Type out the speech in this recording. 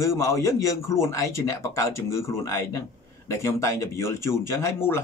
មកឲ្យយើង យើងខ្លួនឯងជាអ្នកបង្កើតជំងឺខ្លួនឯងហ្នឹង ដែលខ្ញុំតែងតែបញ្យល់ជូនអញ្ចឹងហើយ។ មូល